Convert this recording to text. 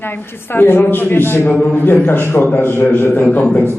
Ci starsi Nie, no oczywiście, bo wielka szkoda, że ten kompleks